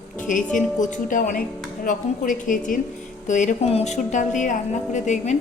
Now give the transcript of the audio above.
খেয়েছেন, কচুটা অনেক রকম করে খেয়েছেন, তো এরকম মুসুর ডাল দিয়ে রান্না করে দেখবেন।